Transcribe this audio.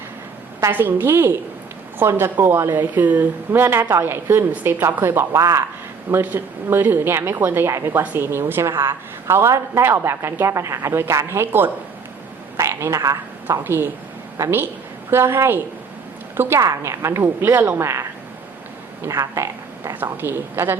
แต่สิ่งที่คนจะกลัวเลยคือเมื่อหน้าจอใหญ่ขึ้นสตีฟ จ็อบส์เคยบอกว่ามือถือเนี่ยไม่ควรจะใหญ่ไปกว่า 4 นิ้วใช่ไหมคะเขาก็ได้ออกแบบการแก้ปัญหาโดยการให้กด แตะนี่นะคะสองทีแบบนี้เพื่อให้ ทุกอย่างเนี่ยมันถูกเลื่อนลงมา นี่นะคะ แตะแตะสองทีก็จะ